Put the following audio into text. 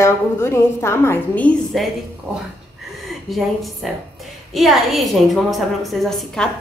É uma gordurinha que tá a mais. Misericórdia. Gente do céu. E aí, gente, vou mostrar pra vocês a cicatriz.